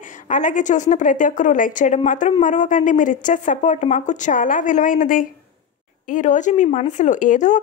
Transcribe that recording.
అలాగే చూసిన ప్రతి ఒక్కరూ లైక్ చేయడం మాత్రం మరవకండి. మీరు ఇచ్చే సపోర్ట్ మాకు చాలా విలువైనది. ఈరోజు మీ మనసులో ఏదో.